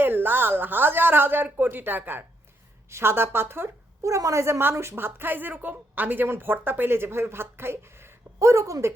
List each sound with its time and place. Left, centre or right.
0.0 s a woman's voice: right
4.0 s a woman's voice: right